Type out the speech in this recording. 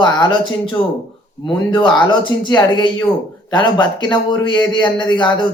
ఆలోచించు, ముందు ఆలోచించి అడిగయ్యు. తను బతికిన ఊరు ఏది అన్నది కాదు.